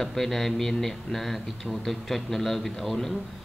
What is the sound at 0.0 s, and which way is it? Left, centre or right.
Speech, centre.